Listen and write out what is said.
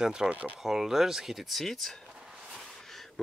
Central cup holders, heated seats.